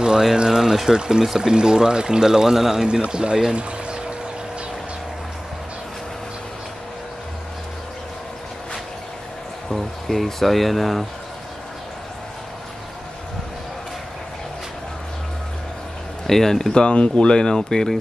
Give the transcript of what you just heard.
So ayan na lang, na-short kami sa pintura. Itong dalawa na lang ang hindi nakulayan. Okay, so ayan na. Ayan, ito ang kulay ng pairing.